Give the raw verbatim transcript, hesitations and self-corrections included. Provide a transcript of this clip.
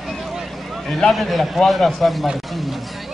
El ave de la cuadra San Martín.